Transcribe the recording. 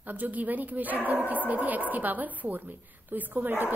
अब जो given equation थी वो किसमें थी, x की पावर 4 में, तो इसको मल्टीप्लाई।